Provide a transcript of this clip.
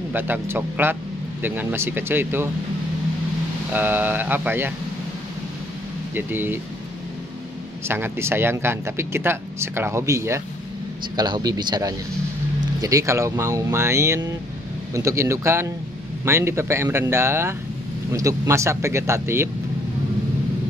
Batang coklat dengan masih kecil itu apa ya, jadi sangat disayangkan. Tapi kita skala hobi ya, skala hobi bicaranya. Jadi kalau mau main untuk indukan, main di ppm rendah untuk masa vegetatif.